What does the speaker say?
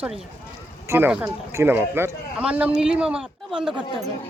সরে যাবে। কি নাম? দোকানটা। কি নাম আপনার? আমার নাম নীলিমা মাহাতো। বন্ধ করতে হবে।